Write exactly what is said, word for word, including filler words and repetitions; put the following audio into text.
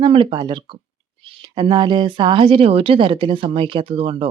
നമ്മൾ പലർക്കും. എന്നാൽ സാഹചര്യം ഒരു തരത്തിലും സമ്മതിക്കാത്തത് കൊണ്ടോ.